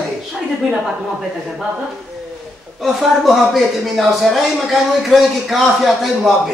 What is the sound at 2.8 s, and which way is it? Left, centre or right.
A man's voice, centre.